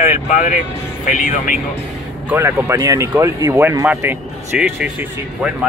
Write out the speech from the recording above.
Del Padre, feliz domingo con la compañía de Nicole y buen mate. Sí, buen mate.